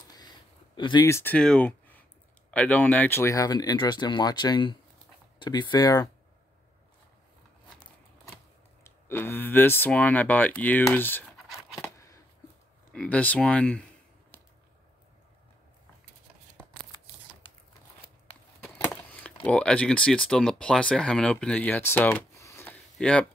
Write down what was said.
These two, I don't actually have an interest in watching, to be fair. This one I bought used. This one, well, as you can see, it's still in the plastic. I haven't opened it yet, so, yep.